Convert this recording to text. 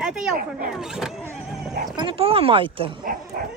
Это я управляю. Та не поламайте.